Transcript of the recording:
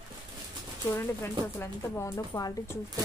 చూడండి ఫ్రెండ్స్, అసలు ఎంత బాగుందో క్వాలిటీ చూస్తే.